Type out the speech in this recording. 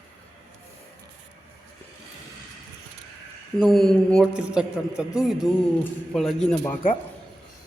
ನಾವು ನೋಡ್ತಿರ್ತಕ್ಕಂಥದ್ದು ಇದು ಒಳಗಿನ ಭಾಗ.